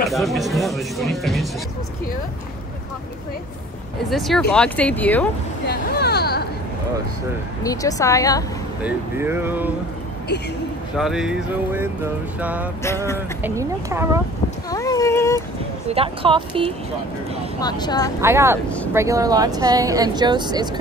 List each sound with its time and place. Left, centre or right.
0.1 s speech: centre
4.1 s speech: centre
5.7 s a sound: left
7.6 s a woman's voice: centre
8.8 s speech: centre
11.0 s speech: centre
12.8 s a woman's voice: centre
13.4 s speech: centre
14.7 s a sound: centre
15.9 s speech: centre
17.6 s a woman's voice: centre
18.2 s speech: centre